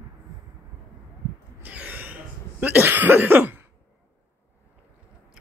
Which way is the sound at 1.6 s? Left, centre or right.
Centre.